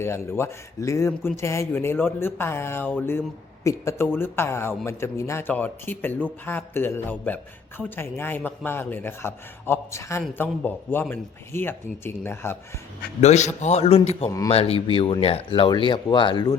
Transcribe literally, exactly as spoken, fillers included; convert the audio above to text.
อนหรือว่าลืมกุญแจอยู่ในรถหรือเปล่า ลืมปิดประตูหรือเปล่า มันจะมีหน้าจอที่เป็นรูปภาพเตือนเราแบบเข้าใจง่ายมาก ๆ เลยนะครับ ออปชันต้องบอกว่ามันเพียบจริง ๆ นะครับ โดยเฉพาะรุ่นที่ผมมารีวิวเนี่ย เราเรียกว่ารุ่น